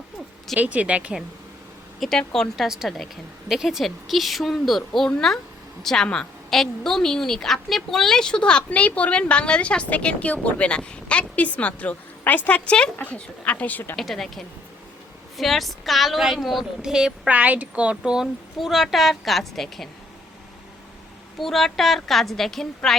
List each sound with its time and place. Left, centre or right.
0.5 s speech: centre
2.0 s a woman's voice: centre
2.6 s a woman's voice: centre; by 13.9 s left
13.9 s a woman's voice: centre
17.2 s a woman's voice: centre
21.3 s a woman's voice: centre